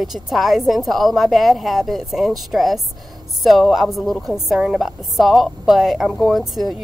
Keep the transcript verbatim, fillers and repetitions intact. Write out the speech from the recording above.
Which it ties into all of my bad habits and stress. So I was a little concerned about the salt, but I'm going to, you